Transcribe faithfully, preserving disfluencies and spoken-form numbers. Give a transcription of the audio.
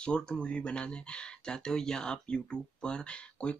Short movie बनाने चाहते हो या आप यूट्यूब पर कोई।